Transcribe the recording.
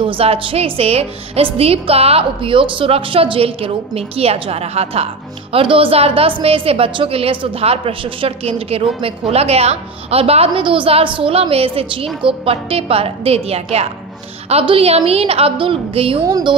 2006 से इस द्वीप का उपयोग सुरक्षा जेल के रूप में किया जा रहा था और 2010 में इसे बच्चों के लिए सुधार प्रशिक्षण केंद्र के रूप में खोला गया और बाद में 2016 में इसे चीन को पट्टे पर दे दिया गया। अब्दुल यामीन अब्दुल गयूम।